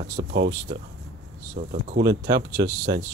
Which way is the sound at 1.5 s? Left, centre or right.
Right.